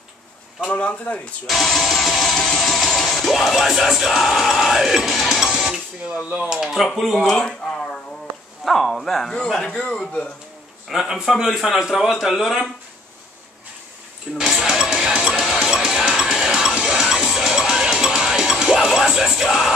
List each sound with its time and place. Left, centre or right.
0.7 s speech: left
1.5 s music: centre
6.3 s speech: centre
6.8 s speech: centre
9.8 s speech: centre
10.9 s a man's voice: centre
14.4 s music: centre